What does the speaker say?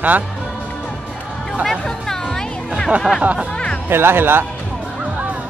ฮะ ดูแม่พึ่งน้อยข้างหลังข้างหลัง เห็นละเห็นละ